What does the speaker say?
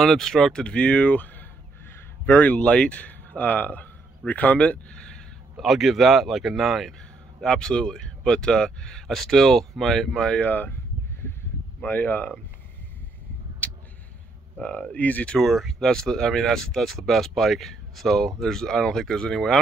Unobstructed view, very light recumbent. I'll give that like a 9, absolutely. But I still, my EasyTour, that's the, I mean, that's the best bike. So I don't think there's any way.